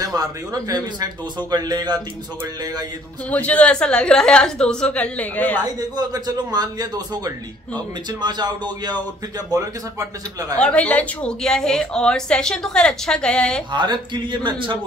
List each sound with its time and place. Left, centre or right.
0.0 s speech: right
3.3 s a woman's voice: centre
5.8 s a man's voice: right
9.5 s speech: right
10.6 s a woman's voice: centre
13.7 s speech: right